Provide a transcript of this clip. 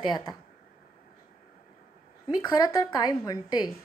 आता. मी खरं तर काय म्हणते?